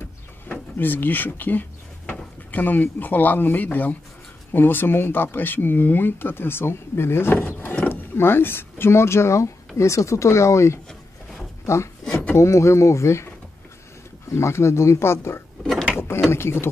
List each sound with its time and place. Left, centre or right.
0.5 s speech: left
14.3 s speech: left